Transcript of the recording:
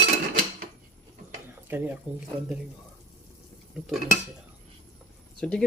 Kani akong gikuan diri. Luto na siya. So di.